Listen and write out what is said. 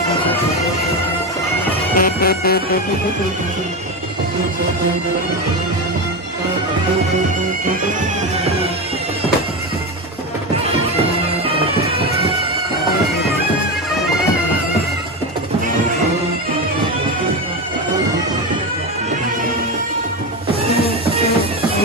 (no speech)